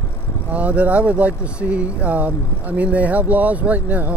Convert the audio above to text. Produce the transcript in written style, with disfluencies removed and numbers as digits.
That I would like to see. I mean, they have laws right now.